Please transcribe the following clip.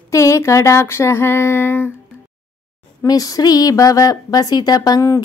ते कटाक्षः। मिश्रीभव बसितपङ्।